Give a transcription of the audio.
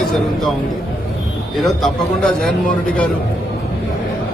జరుగుతూ ఉంది. ఈరోజు తప్పకుండా జగన్మోహన్ రెడ్డి గారు.